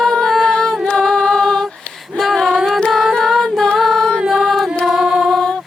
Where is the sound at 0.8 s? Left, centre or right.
Left.